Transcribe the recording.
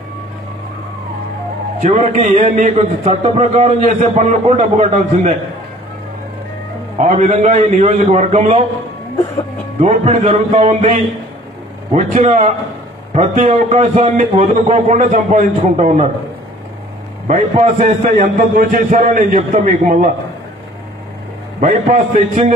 చివరికి ఏ నీకు చట్ట ప్రకారం చేసే పనులు కూడా డబ్బు కట్టాల్సిందే. ఆ విధంగా ఈ నియోజకవర్గంలో దోపిడీ జరుగుతూ ఉంది. వచ్చిన ప్రతి అవకాశాన్ని వదులుకోకుండా సంపాదించుకుంటా ఉన్నారు. బైపాస్ వేస్తే ఎంత దోచేశారో నేను చెప్తా మీకు. మళ్ళా బైపాస్ తెచ్చింది.